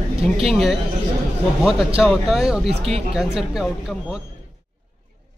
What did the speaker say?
Thinking है वो बहुत अच्छा होता है और इसकी कैंसर पे आउटकम बहुत।